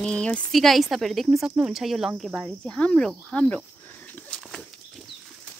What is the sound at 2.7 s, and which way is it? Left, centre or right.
Speech, centre.